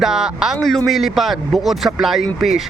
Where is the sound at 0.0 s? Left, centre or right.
Centre.